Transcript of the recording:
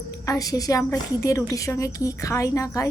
আর শেষে আমরা কী দিয়ে রুটির সঙ্গে কী খাই না খাই।